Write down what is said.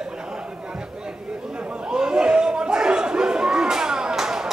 Olha a grande área, pé direito, levantou. Maurício.